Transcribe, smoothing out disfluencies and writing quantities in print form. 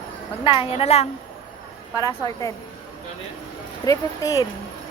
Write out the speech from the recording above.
Wag na, yan na lang. Para sorted. 315.